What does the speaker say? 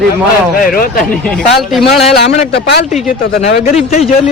પાલટી માણસ એટલે હમણાં તો પાલટી કેતો તને, હવે ગરીબ થઈ ગયો.